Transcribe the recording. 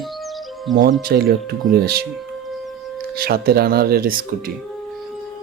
মন চাইলো একটু ঘুরে আসি, সাথে রানারের স্কুটি।